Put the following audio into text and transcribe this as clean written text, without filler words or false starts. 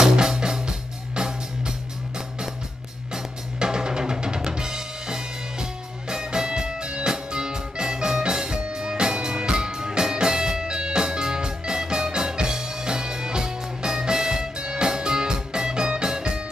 (no speech)